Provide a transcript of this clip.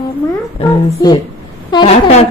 சரி. டாட்டா.